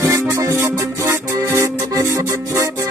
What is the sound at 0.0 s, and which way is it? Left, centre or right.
Music, right.